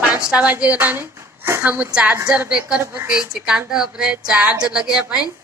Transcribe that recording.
5ଟା ବାଜିଗଲାଣି ଆଉ ମୁଁ ଚାର୍ଜର ବେକରେ ପକେଇଛି, କାନ୍ଧ ଉପରେ ଚାର୍ଜ ଲଗେଇବା ପାଇଁ।